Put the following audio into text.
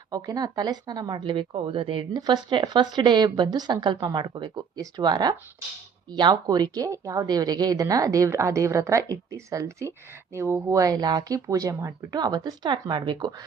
ಓಕೆನಾ? ತಲೆ ಸ್ನಾನ ಮಾಡಲೇಬೇಕು, ಹೌದು. ಅದೇ ಫಸ್ಟ್ ಡೇ ಬಂದು ಸಂಕಲ್ಪ ಮಾಡ್ಕೋಬೇಕು. ಎಷ್ಟು ವಾರ, ಯಾವ ಕೋರಿಕೆ, ಯಾವ ದೇವರಿಗೆ, ಇದನ್ನು ಆ ದೇವ್ರ ಹತ್ರ ಇಟ್ಟು ಸಲ್ಲಿಸಿ ನೀವು ಹೂವು ಎಲ್ಲ ಹಾಕಿ ಪೂಜೆ ಮಾಡಿಬಿಟ್ಟು ಅವತ್ತು ಸ್ಟಾರ್ಟ್ ಮಾಡಬೇಕು.